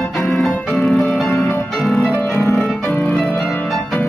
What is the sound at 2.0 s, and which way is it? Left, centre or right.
Music, centre.